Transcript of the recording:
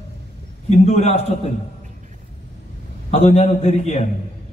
ഹിന്ദു രാഷ്ട്രത്തിൽ, അത് ഞാൻ ഉദ്ധരിക്കുകയാണ്.